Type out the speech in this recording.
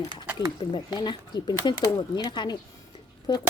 ค่ะกรีดเป็นแบบนี้นะกรีดเป็นเส้นตรงแบบนี้นะคะนี่ เพื่อ